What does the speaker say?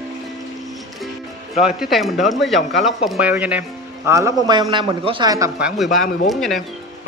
Rồi tiếp theo mình đến với dòng cá lóc bông beo nha anh em. Lóc bông beo hôm nay mình có size tầm khoảng 13 14 nha anh em.